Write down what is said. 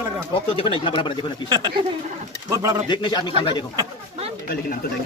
Pork तो देखो ना, इतना बड़ा बड़ा, देखो ना पीस। बहुत बड़ा बड़ा। देखने से आदमी काम का देखो। लेकिन हम तो जाएंगे।